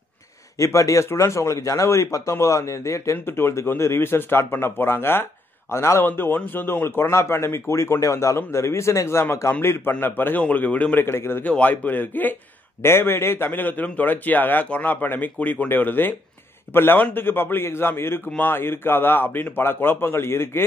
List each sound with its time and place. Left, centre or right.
0.6 s speech: left; by 11.1 s centre
11.1 s a man's voice: left
11.4 s a man's voice: centre